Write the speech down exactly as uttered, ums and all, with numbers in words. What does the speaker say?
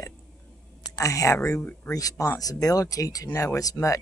I have a responsibility to know as much.